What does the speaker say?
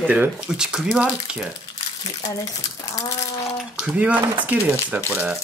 ってる？うち首輪あるっけ？あれ、首輪につけるやつだ、これ。